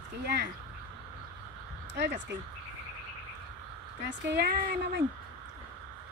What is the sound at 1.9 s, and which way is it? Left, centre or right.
Speech, right.